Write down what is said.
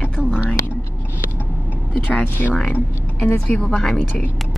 At the line, the drive-through line, and there's people behind me too.